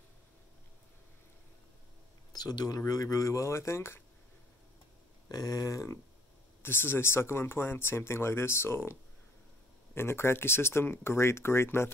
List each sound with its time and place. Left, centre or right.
2.3 s speech: left
2.9 s speech: left
5.3 s speech: left
6.6 s speech: left
9.9 s speech: left